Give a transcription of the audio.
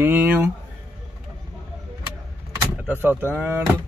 Já tá soltando.